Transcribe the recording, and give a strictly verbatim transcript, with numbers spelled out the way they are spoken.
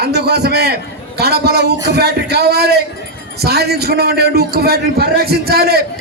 అందుకోసమే కడపలో ఉక్కు ఫ్యాక్టరీ కావాలి. సాధించుకున్నటువంటి ఉక్కు ఫ్యాక్టరీని పరిరక్షించాలి.